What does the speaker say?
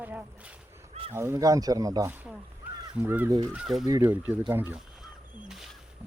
അതൊന്ന് കാണിച്ചു തരണം കേട്ടോ. നമുക്കിതിൽ വീഡിയോ ഇത് കാണിക്കാം.